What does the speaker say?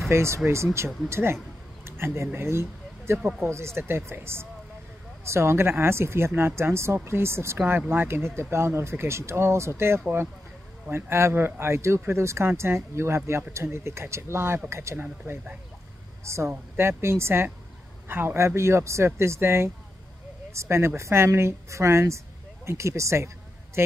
Face raising children today and the many difficulties that they face. So I'm going to ask, if you have not done so, please subscribe, like, and hit the bell notification to all. So therefore, whenever I do produce content, you have the opportunity to catch it live or catch it on the playback. So that being said, however you observe this day, spend it with family, friends, and keep it safe.